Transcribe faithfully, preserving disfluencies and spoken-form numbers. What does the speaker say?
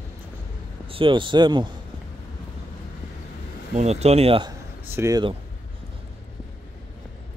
Sve u svemu, monotonija srijedom.